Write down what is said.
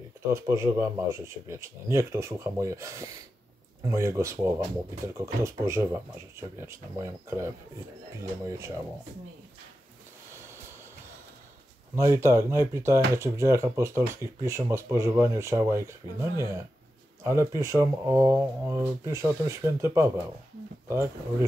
Kto spożywa, ma życie wieczne. Nie kto słucha mojego słowa, mówi, tylko kto spożywa, ma życie wieczne, moją krew i pije moje ciało. No i tak, no i pytanie, czy w Dziejach Apostolskich piszą o spożywaniu ciała i krwi? No nie, ale pisze o tym święty Paweł, tak? W